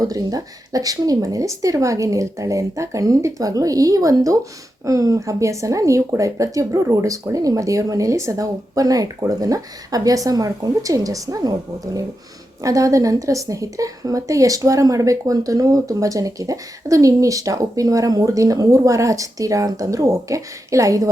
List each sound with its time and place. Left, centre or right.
0.0 s a woman's voice: right
12.6 s a woman's voice: right